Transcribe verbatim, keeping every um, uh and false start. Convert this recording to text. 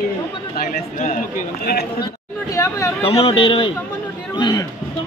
నూట యాభై, అరవై, తొమ్మిది నూట ఇరవై. తొమ్మిది నూట ఇరవై.